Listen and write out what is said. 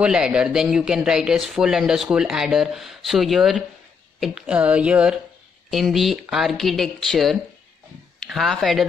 Full adder, then you can write as full underscore adder. So here in the architecture, half adder.